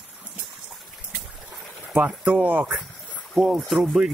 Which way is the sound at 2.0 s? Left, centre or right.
Right.